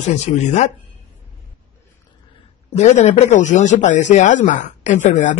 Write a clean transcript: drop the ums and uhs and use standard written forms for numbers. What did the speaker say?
Sensibilidad. Debe tener precaución si padece asma, enfermedad.